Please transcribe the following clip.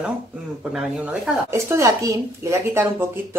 Bueno, pues me ha venido uno de cada. Esto de aquí, le voy a quitar un poquito.